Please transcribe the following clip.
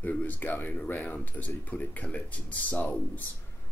who was going around, as he put it, collecting souls.